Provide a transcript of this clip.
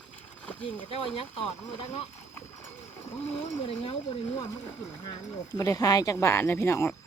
จริงก็แต่ว่ายังตอดมันบ่จักเนาะ ของหมูมันบ่ได้เหงาบ่ได้ง่วงมันก็กินอาหารอยู่ บ่ได้ขายจักบาทเลยพี่น้อง